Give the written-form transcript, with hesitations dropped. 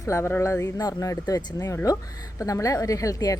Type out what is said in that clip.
ഫ്ലവറുള്ളതിൽ നിന്ന് ഒരെണ്ണം എടുത്ത് വെച്ചെന്നേ ഉള്ളൂ. അപ്പോൾ നമ്മൾ ഒരു ഹെൽത്തി ആയിട്ട്.